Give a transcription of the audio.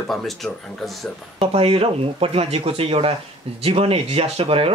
Mister हाङकाजी Sherpa. तपाईँ र प्रतिमाजीको चाहिँ एउटा जीवनै डिजास्टर गरेर।